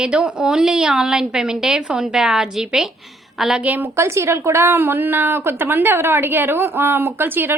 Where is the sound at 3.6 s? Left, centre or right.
Right.